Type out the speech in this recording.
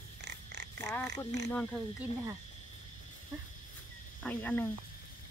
ບ້າ ຄົນຫິວນອນເຂົາກໍກິນໄດ້ຫະ. ເອົາອີກອັນໜຶ່ງ.